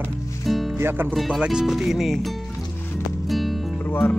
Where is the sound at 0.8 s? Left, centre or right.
Right.